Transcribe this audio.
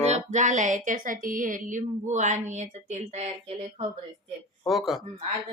झालाय, त्यासाठी हे लिंबू आणि याचं तेल तयार केलंय, खोबऱ्याचं तेल. हो का? अर्धा.